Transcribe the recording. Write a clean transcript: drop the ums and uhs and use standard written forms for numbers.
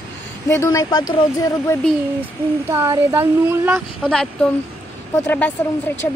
Vedo una E402B spuntare dal nulla, ho detto potrebbe essere un Freccia.